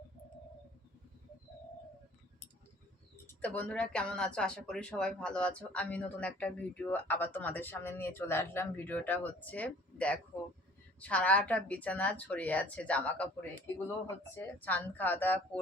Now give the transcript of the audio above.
তো বন্ধুরা কেমন আছো? আশা করি সবাই ভালো আছো। আমি নতুন একটা ভিডিও আবার তোমাদের সামনে নিয়ে চলে আসলাম। ভিডিওটা হচ্ছে, দেখো সারাটা বিছানা ছড়িয়ে আছে জামা কাপড়ে। এগুলো হচ্ছে স্নান খাওয়া দাওয়া।